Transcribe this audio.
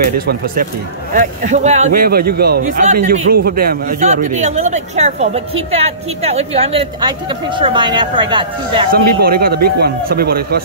This one for safety. Well, wherever you go, I mean, you prove of them. You still have to be a little bit careful, but keep that with you. I took a picture of mine after I got two vaccines. Some people, they got the big one. Some people, they got.